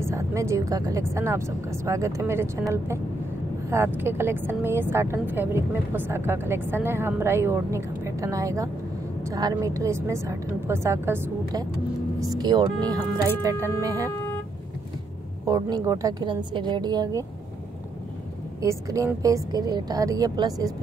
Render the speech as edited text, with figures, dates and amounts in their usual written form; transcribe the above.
साथ में जीविका कलेक्शन। आप सबका स्वागत है मेरे चैनल पे। आज के कलेक्शन में ये साटन फैब्रिक में पोशाक का कलेक्शन है। हमराई ओढ़नी का पैटर्न आएगा। 4 मीटर इसमें साटन पोशाक का सूट है। इसकी ओढ़नी हमराई पैटर्न में है। ओढ़नी गोटा किरण से रेडी आ गई। स्क्रीन पे इसके रेट आ रही है, प्लस इस पे।